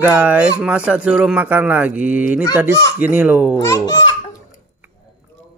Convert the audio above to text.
Guys, masa suruh makan lagi? Ini tadi segini loh.